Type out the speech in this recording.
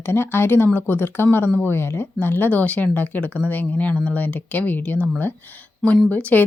തന്നെ അരി നമ്മൾ കുതിർക്കാൻ മറന്നു പോയാൽ നല്ല ദോശ ഉണ്ടാക്കിയെടുക്കുന്നത് എങ്ങനെയാണെന്നുള്ളതിന്റെയൊക്കെ വീഡിയോ നമ്മൾ മുൻപ് ചെയ്ത്.